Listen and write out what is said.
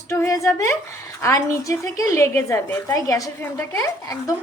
হয়ে যাবে আর নিচে থেকে লেগে যাবে, তাই গ্যাসের ফ্লেমটাকে একদম।